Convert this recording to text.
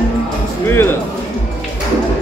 Spelen.